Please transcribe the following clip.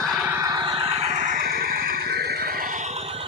(no speech)